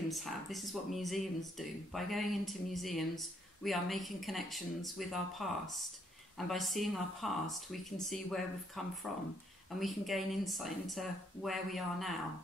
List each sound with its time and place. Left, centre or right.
0.1 s speech: centre